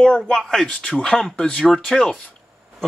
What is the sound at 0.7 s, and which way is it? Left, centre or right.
Speech, left.